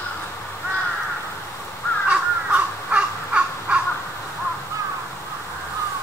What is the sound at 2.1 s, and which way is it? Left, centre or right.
Crow, centre.